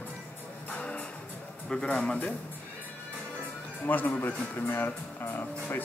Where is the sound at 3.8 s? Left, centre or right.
Left.